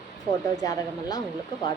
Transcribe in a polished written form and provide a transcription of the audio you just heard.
Photo ஜாதகமெல்லாம் உங்களுக்கு.